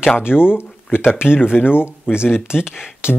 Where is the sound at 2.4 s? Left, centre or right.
Centre.